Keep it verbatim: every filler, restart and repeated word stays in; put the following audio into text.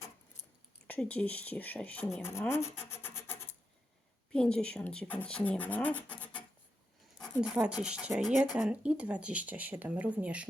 trzydzieści sześć nie ma, pięćdziesiąt dziewięć nie ma, dwadzieścia jeden i dwadzieścia siedem również.